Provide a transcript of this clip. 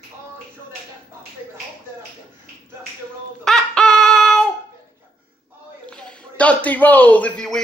Uh-oh! Dusty Rhodes, if you will.